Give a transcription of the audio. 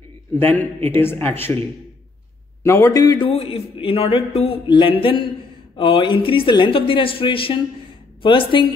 than it is actually. Now what do you do if in order to lengthen, increase the length of the restoration? First thing